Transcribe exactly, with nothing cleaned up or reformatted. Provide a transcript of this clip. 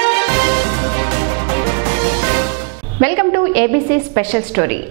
Welcome to A B C special story.